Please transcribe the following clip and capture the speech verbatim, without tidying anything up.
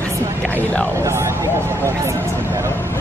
Das sieht geil aus. Das sieht